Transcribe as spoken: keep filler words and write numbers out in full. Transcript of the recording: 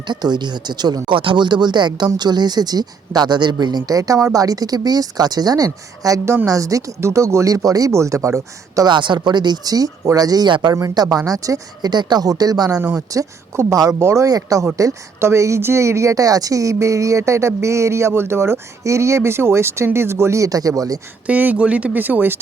তৈরি হচ্ছে। চলুন, কথা বলতে বলতে একদম চলে এসেছি দাদাদের বিল্ডিংটা। এটা আমার বাড়ি থেকে বেশ কাছে জানেন, একদম নাজদিক, দুটো গলির পরেই বলতে পারো। তবে আসার পরে দেখছি ওরা যেই অ্যাপার্টমেন্টটা বানাচ্ছে, এটা একটা হোটেল বানানো হচ্ছে, খুব বড়ই একটা হোটেল। তবে এই যে এরিয়াটায় আছে, এই এরিয়াটা এটা বে এরিয়া বলতে পারো। এরিয়া বেশি ওয়েস্ট ইন্ডিজ গলি এটাকে বলে। তো এই গলিতে বেশি ওয়েস্ট।